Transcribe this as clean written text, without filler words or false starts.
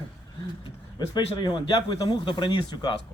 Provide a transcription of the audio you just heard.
Безпечний регіон. Дякую тому, хто приніс цю каску.